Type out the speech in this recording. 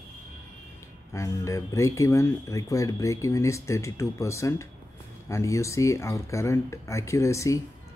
And break even, required break even is 32%. And you see our current accuracy.